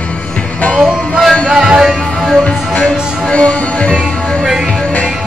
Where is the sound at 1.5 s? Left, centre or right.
Centre.